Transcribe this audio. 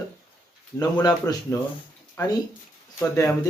नमुना प्रश्न आणि स्वाध्यायामध्ये.